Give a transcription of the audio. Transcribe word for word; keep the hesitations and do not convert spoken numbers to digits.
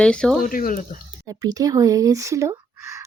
এসো। পিঠে হয়ে গেছিলো।